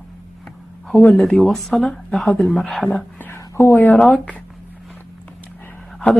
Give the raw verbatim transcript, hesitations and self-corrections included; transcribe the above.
هو الذي وصله لهذه المرحلة. هو يراك هذا.